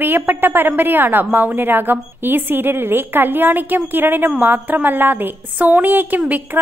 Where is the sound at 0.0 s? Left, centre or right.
Right.